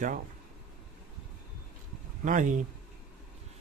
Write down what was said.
नाही.